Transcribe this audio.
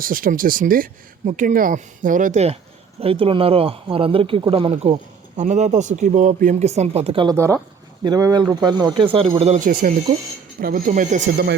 System చేసింది. ముఖ్యంగా ఎవరైతే రైతులు ఉన్నారో వారందరికీ కూడా మనకు అన్నదాత సుఖీభవ, పిఎం కిసాన్ పథకాల ద్వారా 20,000 రూపాయలను ఒకేసారి విడుదల చేసేందుకు ప్రభుత్వం అయితే సిద్ధమై.